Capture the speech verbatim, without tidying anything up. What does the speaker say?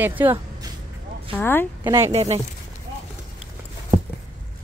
Đẹp chưa? Đấy, cái này đẹp này.